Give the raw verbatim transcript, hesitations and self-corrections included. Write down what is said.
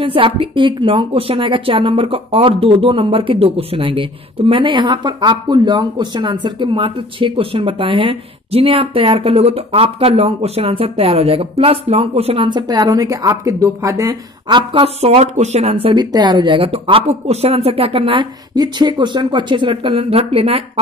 से आपके एक लॉन्ग क्वेश्चन आएगा चार नंबर का और दो दो नंबर के दो क्वेश्चन आएंगे। तो मैंने यहाँ पर आपको long question answer के मात्र छह क्वेश्चन बताए हैं, जिन्हें आप तैयार कर लोगे तो आपका long question answer तैयार हो जाएगा। Plus long question answer तैयार होने के आपके दो फायदे हैं, आपका short question answer भी तैयार हो जाएगा। तो आपको क्वेश्चन आंसर क्या करना है, ये छह क्वेश्चन को अच्छे से रट कर रट लेना है।